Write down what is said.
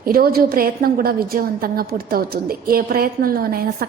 ఈరోజు ప్రయత్నం కూడా విజయవంతంగా పూర్తవుతుంది. ఏ ప్రయత్నంలోనైనా.